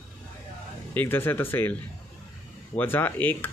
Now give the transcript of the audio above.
एक जसं तसं येईल, वजा एक.